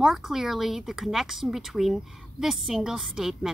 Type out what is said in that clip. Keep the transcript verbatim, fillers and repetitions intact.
More clearly the connection between the single statement.